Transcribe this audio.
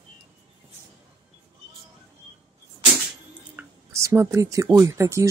Посмотрите, ой, такие